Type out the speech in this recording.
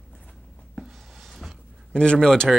And these are military